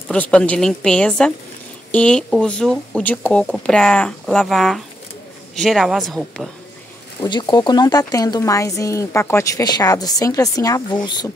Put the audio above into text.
Pros panos de limpeza e uso o de coco pra lavar geral as roupas. O de coco não tá tendo mais em pacote fechado, sempre assim avulso.